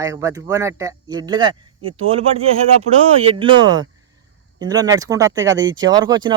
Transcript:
ఇక బతికిపోయినట్టే. ఎడ్లుగా ఈ తోలుబడి చేసేటప్పుడు ఎడ్లు ఇందులో నడుచుకుంటూ వస్తాయి కదా, ఈ చివరికి వచ్చిన.